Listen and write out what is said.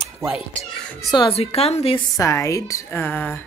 White. So as we come this side,